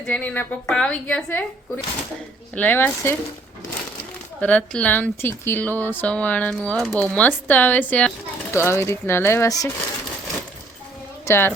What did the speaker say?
જેનીના પપ્પા આવી ગયા છે, લાવ્યા છે રતલામથી કિલો સવાણાનું આવે, બહુ મસ્ત આવે છે. તો આવી રીતના લાવ્યા છે ચાર.